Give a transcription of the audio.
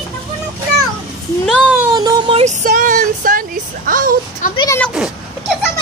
No, no more sun. Sun is out. Abi na lang.